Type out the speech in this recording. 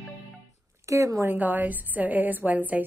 Good morning, guys. So it is Wednesday.